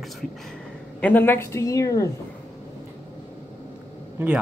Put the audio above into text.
In the next year. Yeah.